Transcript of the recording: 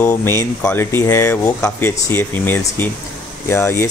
Main quality है वो काफ़ी अच्छी है फीमेल्स की। या ये।